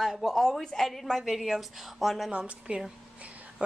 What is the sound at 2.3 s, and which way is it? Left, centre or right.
Speech, right.